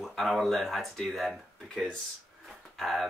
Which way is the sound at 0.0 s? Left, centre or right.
Centre.